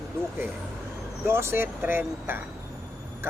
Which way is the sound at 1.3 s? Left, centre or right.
Right.